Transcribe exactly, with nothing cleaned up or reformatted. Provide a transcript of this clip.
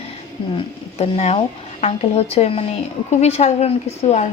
তো নাও। আঙ্কেল হচ্ছে মানে খুবই সাধারণ কিছু আর।